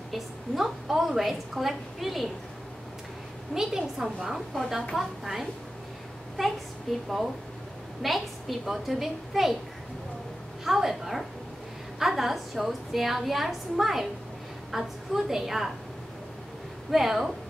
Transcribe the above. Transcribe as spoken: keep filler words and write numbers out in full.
Is not always correct feeling. Meeting someone for the first time fakes people makes people to be fake. However, others show their real smile as who they are. Well,